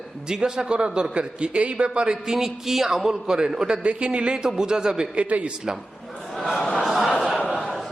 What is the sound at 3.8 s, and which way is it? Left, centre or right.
A man's voice, right.